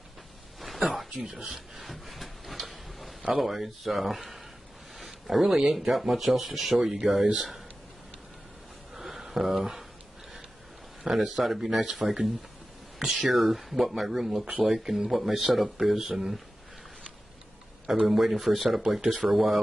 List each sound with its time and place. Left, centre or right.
0.6 s a sound: centre
1.1 s speech: centre
1.8 s a sound: centre
3.3 s speech: centre
8.9 s a sound: centre
11.3 s speech: centre
11.8 s speech: centre
13.3 s speech: centre
17.8 s speech: centre